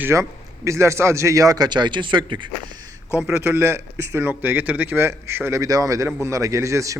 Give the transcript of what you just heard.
Bizler sadece yağ kaçağı için söktük. Kompresörle üstül noktaya getirdik ve şöyle bir devam edelim. Bunlara geleceğiz şimdi.